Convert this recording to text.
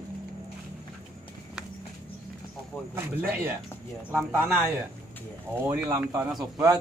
Tembelek ya? Iya. Lantana ya? Iya. Oh, ini lantana sobat.